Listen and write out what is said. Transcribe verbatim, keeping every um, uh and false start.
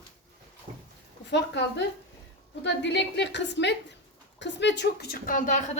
Ufak kaldı. Bu da Dilekli Kısmet. Kısmet çok küçük kaldı arkadaşlar.